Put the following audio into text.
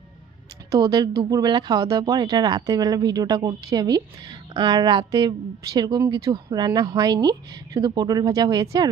তো ওদের দুপুরবেলা খাওয়া দাওয়ার পর এটা রাতের বেলা ভিডিওটা করছি আমি। আর রাতে সেরকম কিছু রান্না হয়নি, শুধু পটল ভাজা হয়েছে আর।